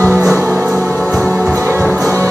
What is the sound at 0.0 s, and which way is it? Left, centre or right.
Music, right.